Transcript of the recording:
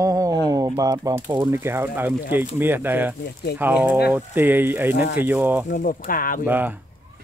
បាទបងប្អូននេះគេហៅដើមចេកមាសដែលហៅទាយអីហ្នឹងគេយក នោះមកផ្កាវា បាទ។